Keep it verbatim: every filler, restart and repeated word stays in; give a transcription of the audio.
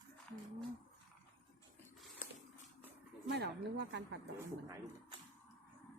อ๋อ ไม่หรอกนึกว่าการปัดดอก เดี๋ยว มันเหมือน หายลูก